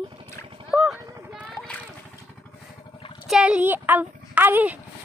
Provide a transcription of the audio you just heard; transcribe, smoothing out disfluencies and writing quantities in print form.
चलिए अब आगे।